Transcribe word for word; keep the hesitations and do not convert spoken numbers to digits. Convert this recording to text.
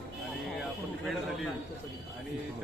आणि आपण भेट झाली आणि.